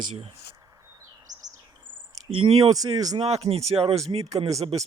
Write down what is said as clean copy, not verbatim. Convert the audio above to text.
І ні оцей знак, ні ця розмітка не забезпечують.